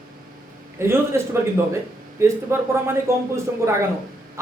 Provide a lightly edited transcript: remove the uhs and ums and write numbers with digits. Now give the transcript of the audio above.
এই জন্য তো টেস্ট পেপার কিনতে হবে। টেস্ট পেপার পড়া মানে কম পরিশ্রম করে আগানো।